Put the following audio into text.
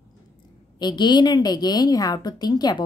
Again and again you have to think about.